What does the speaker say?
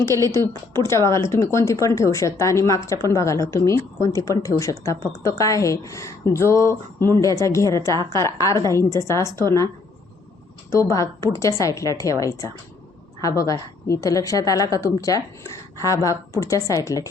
केली तर पुढच्या भागाला तुम्ही कोणती पण ठेवू शकता आणि मागच्या पण भागाला तुम्ही कोणती पण ठेवू शकता. फक्त काय आहे, जो मुंड्याचा घेराचा आकार अर्धा इंचचा असतो ना, तो भाग पुढच्या साईडला ठेवायचा. हा बघा, इथं लक्षात आला का तुमच्या? हा भाग पुढच्या साईडला.